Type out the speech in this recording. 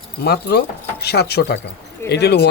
মাত্র 700 টাকা। এটা হলো।